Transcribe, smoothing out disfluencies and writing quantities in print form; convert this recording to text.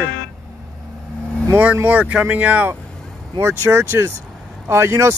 More and more coming out. More churches. You know,